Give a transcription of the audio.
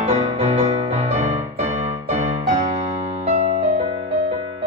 (no speech)